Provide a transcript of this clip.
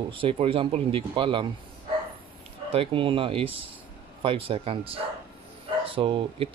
Say for example, hindi ko pa alam. Try ko muna is 5 seconds. So, ito.